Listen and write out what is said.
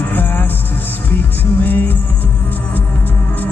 Bastard, speak to me.